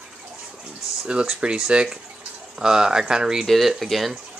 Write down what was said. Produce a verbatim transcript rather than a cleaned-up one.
It's, it looks pretty sick. Uh, I kinda redid it again.